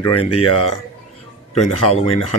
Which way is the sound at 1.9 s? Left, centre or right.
Left.